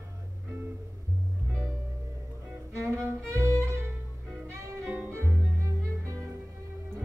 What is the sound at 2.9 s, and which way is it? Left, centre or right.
Music, right.